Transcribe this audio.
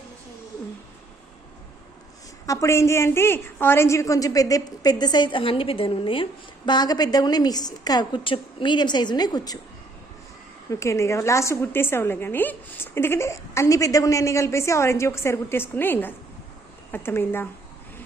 అప్పుడు ఏం చేయంటే ఆరెంజ్ కొంచెం పెద్ద పెద్ద సైజ్, అన్ని పెద్దగానే ఉన్నాయా? బాగా పెద్దగా ఉన్నాయి మిక్స్ కూర్చో, మీడియం సైజు ఉన్నాయి కూర్చో. ఓకేనా? ఇక లాస్ట్ కుట్టేసావులే కానీ, ఎందుకంటే అన్ని పెద్దగా ఉన్నాయి, అన్ని కలిపేసి ఆరెంజ్ ఒకసారి కుట్టేసుకున్నా ఏం కాదు. అర్థమైందా?